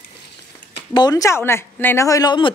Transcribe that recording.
4 chậu này, này nó hơi lỗi một.